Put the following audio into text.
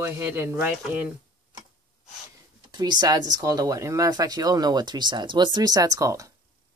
Go ahead and write in 3 sides is called a what? In matter of fact, you all know what 3 sides. What's 3 sides called?